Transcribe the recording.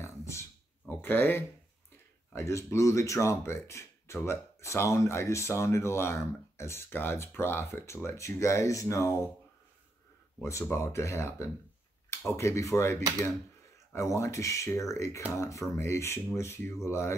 Okay? I just blew the trumpet to let sound, I just sounded alarm as God's prophet to let you guys know what's about to happen. Okay, before I begin, I want to share a confirmation with you. A lot of